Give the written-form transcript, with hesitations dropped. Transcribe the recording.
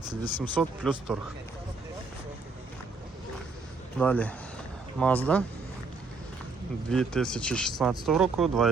800 плюс торг. Далі Mazda 2016 року,